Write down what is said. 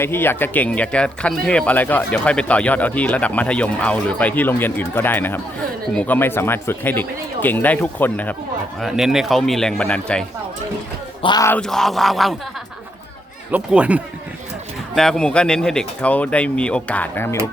ที่อยากจะเก่งอยากจะขั้นเทพอะไรก็เดี๋ยวค่อยไปต่อยอดเอาที่ระดับมัธยมเอาหรือไปที่โรงเรียนอื่นก็ได้นะครับครูหมูก็ไม่สามารถฝึกให้เด็กเก่งได้ทุกคนนะครับ เน้นให้เขามีแรงบันดาลใจ ว้าวว้าวว้าวว้าว รบกวน นะครูหมูก็เน้นให้เด็กเขาได้มีโอกาสนะครับมีโอ